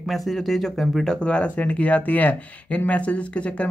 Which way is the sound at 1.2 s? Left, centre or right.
Left.